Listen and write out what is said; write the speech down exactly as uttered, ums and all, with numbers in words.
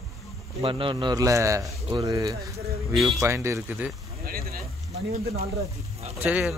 மன்னவனூரில் ஒரு view point இருக்குது. மணி வந்து நாலரை. சரி.